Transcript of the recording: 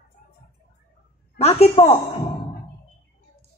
Bakit po?